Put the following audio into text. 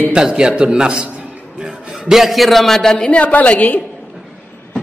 Tazkiyatun nafs. Di akhir Ramadan ini apa lagi?